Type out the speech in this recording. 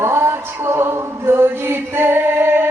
Батько до дітей.